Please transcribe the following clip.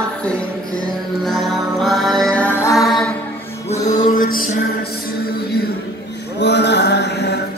Thinking now I will return to you what I have.